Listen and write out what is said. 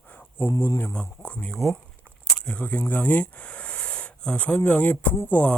원문은 이만큼이고, 그래서 굉장히 설명이 풍부한.